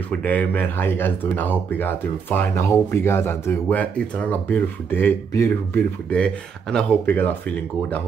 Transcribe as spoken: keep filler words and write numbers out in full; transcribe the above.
Beautiful day, man. How you guys doing? I hope you guys are doing fine. I hope you guys are doing well. It's another beautiful day, beautiful, beautiful day, and I hope you guys are feeling good. I hope.